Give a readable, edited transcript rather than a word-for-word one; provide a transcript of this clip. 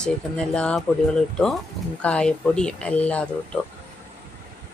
വെച്ചേക്കുന്ന എല്ലാ പൊടികളും ഇട്ടു, കായപ്പൊടിയും എല്ലാതും ഇട്ടു.